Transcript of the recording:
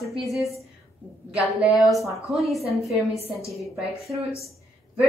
Masterpieces, Galileo's, Marconi's and Fermi's scientific breakthroughs,